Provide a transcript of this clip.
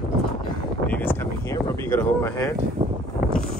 Nina's coming here. Robbie, you gotta hold my hand.